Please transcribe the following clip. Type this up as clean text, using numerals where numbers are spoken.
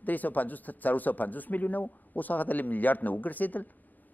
350 450 میلیونه و، اوس هغه د میلیارد نه وګرځېدل.